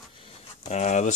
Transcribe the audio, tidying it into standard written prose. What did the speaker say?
This